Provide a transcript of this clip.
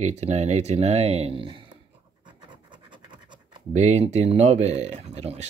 89, 89. 29. Merong